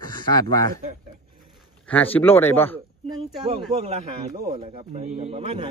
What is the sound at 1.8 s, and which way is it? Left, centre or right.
Speech, centre.